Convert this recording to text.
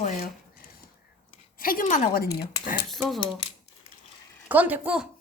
거예요. 세균만 하거든요. 없어서. 그건 됐고.